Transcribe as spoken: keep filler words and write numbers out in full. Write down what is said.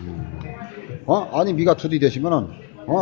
어? 아니 미가 투디 되시면은.